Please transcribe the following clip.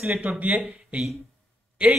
selector দিয়ে এই